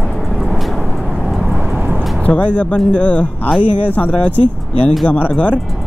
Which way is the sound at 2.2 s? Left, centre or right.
Left.